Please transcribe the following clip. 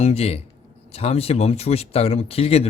정지, 잠시 멈추고 싶다 그러면 길게.